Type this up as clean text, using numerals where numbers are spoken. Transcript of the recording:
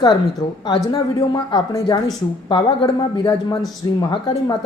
નમસ્કાર મિત્રો, આજના વિડીયોમાં આપણે જાણીશું પાવાગઢમાં બિરાજમાન શ્રી મહાકાળી માતા.